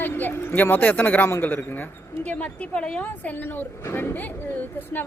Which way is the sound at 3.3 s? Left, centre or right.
Left.